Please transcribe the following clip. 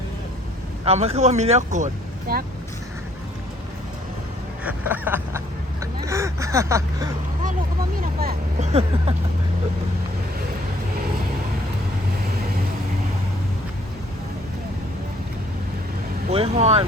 เอามันคือว่ามีแนวกด จัก ถ้าลูกก็บ่มีน้องป้า โอ้ยฮอน